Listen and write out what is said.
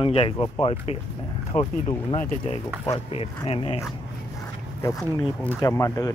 องใหญ่กว่าปอยเปตนะเท่าที่ดูน่าจะใหญ่กว่าปอยเปตแน่ๆเดี๋ยวพรุ่งนี้ผมจะมาเดิน